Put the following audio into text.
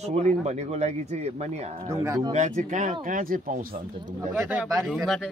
Soling भनेको लागि चाहिँ माने ढुङ्गा चाहिँ कहाँ कहाँ चाहिँ पाउँछ अन्त ढुङ्गा?